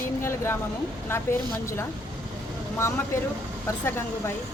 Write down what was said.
భీమ్గల్ గ్రామము. నా పేరు మంజుల. మా అమ్మ పేరు వరుస గంగుబాయి.